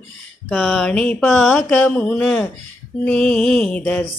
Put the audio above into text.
కాణిపాకమున నీ దర్శ.